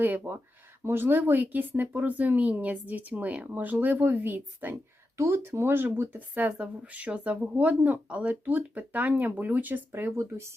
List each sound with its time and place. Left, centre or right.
0.0 s speech: right
9.9 s speech: right